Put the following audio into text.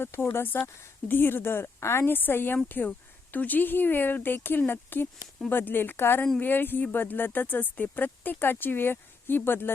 थोडासा धीर धर आणि संयम ठेव. तुझी ही वेळ देखील नक्की बदलेल, कारण वेळ ही बदलतच असते. प्रत्येकाची वेळ ही बदलत.